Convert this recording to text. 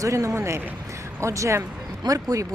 Зоряному небі. Отже, Меркурій.